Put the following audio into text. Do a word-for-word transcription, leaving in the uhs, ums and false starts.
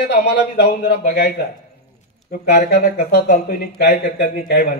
आम्हाला बी जाऊन जरा बघायचा आहे तो कारखाना कसा चालतोय आणि काय करतात आणि काय.